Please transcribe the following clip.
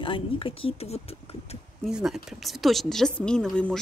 Они какие-то вот, не знаю, прям цветочные, жасминовые, может.